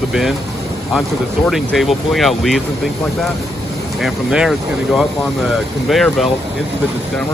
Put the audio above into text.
The bin onto the sorting table, pulling out leaves and things like that. And from there, it's going to go up on the conveyor belt into the destemmer.